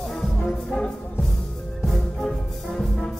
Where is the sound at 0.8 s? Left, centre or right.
Centre.